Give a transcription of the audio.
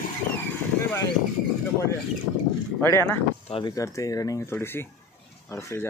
बढ़िया ना? तो अभी करते हैं रनिंग थोड़ी सी और फिर।